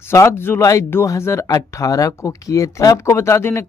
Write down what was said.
7 जुलाई 2018 को किए थे। आपको बता दें।